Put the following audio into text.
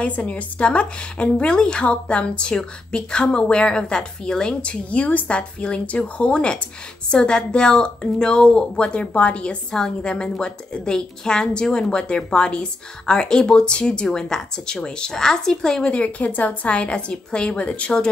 And your stomach, and really help them to become aware of that feeling, to use that feeling, to hone it so that they'll know what their body is telling them and what they can do and what their bodies are able to do in that situation. So as you play with your kids outside, as you play with the children